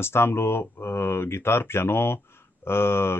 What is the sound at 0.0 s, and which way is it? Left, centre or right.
Speech, left.